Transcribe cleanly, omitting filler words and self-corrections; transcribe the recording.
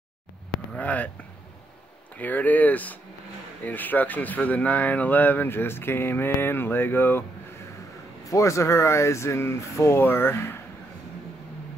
Alright, here it is. The instructions for the 911 just came in. Lego Forza Horizon 4.